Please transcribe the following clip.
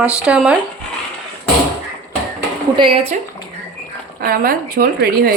মাছটা আমার ফুটে গেছে আর আমার ঝোল রেডি হয়ে।